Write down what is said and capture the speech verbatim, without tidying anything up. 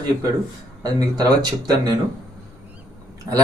చెప్పాడు, అది మీకు తర్వాత చెప్తాను నేను. అలా.